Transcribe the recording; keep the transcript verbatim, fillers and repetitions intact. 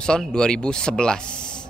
Tucson dua ribu sebelas.